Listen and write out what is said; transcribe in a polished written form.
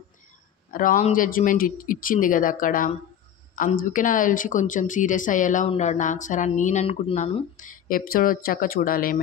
Wrong judgement ఇచ్చింది కదా అక్కడ. అందుకే నాకు తెలిసి కొంచెం సీరియస్ అయ్యేలా ఉన్నాడు నాకు సార్ అని నేను అనుకుంటున్నాను. ఎపిసోడ్ వచ్చాక చూడాలి.